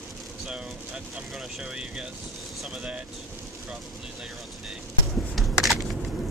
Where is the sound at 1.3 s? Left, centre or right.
Centre.